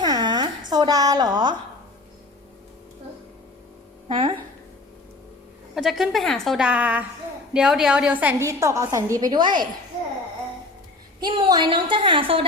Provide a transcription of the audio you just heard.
หาโซดาเหรอ ฮะ เราจะขึ้นไปหาโซดา เดี๋ยวเดี๋ยวเดี๋ยวแสนดีตกเอาแสนดีไปด้วย พี่หมวยน้องจะหาโซดา